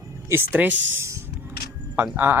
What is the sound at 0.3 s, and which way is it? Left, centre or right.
Speech, right.